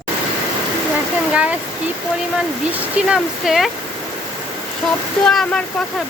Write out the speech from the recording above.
দেখেন গাইস কি পরিমাণ বৃষ্টি নামছে, শব্দ আমার কথা।